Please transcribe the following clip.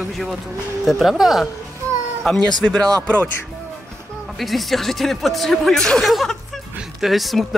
K životu. To je pravda. A mě jsi vybrala proč? Abych zjistila, že tě nepotřebuju. To je smutné.